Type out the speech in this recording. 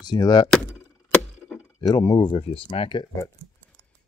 See that? It'll move if you smack it, but